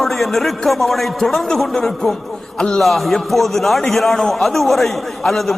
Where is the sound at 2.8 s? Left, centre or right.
Centre.